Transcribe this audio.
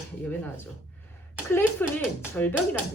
이게 왜 나와죠? Cliff는 절벽이란.